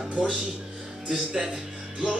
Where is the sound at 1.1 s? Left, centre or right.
Centre.